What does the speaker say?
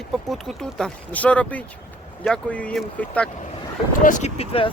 Попутку тут. Ну що робить? Дякую їм, хоч так, хоч трошки підвез.